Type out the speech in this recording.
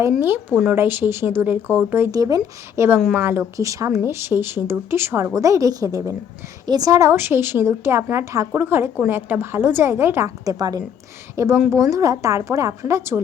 নিয়ে পুনরায় সেই সিঁদুরের কৌটোয় দেবেন এবং মা লক্ষ্মীর সামনে সেই সিঁদুরটি সর্বদাই রেখে দেবেন। এছাড়াও সেই সিঁদুরটি আপনার ঠাকুর ঘরে কোনো একটা ভালো জায়গায় রাখতে পারেন। এবং বন্ধুরা, তারপরে আপনারা চলে